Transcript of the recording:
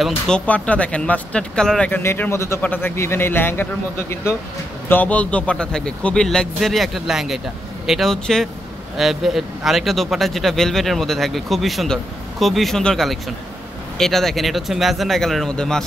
এবং দোপাট্টা দেখেন, mustard colour একটা নেটের মধ্যে দোপাট্টা থাকবে। ইভেন এই লেহেঙ্গাটার মধ্যে কিন্তু ডবল দোপাট্টা থাকবে। খুবই লাক্সারি একটা লেহেঙ্গা এটা। এটা হচ্ছে আরেকটা দোপাট্টা যেটা ভেলভেটের মধ্যে থাকবে। খুবই সুন্দর, খুবই সুন্দর কালেকশন। এটা দেখেন, এটা হচ্ছে ম্যাজেন্ডা কালারের মধ্যে।